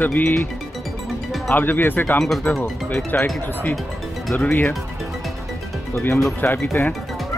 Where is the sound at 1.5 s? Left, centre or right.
Left.